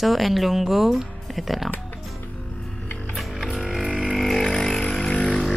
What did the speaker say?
And Lungo. Ito lang.